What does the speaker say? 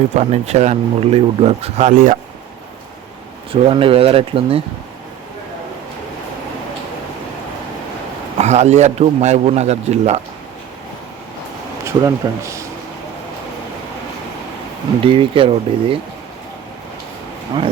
Furniture and Murali wood works, Haliya. చూడండి weather ఎట్లుంది. Haliya to Mahabub Nagar జిల్లా. చూడండి friends, DVK road ఇది.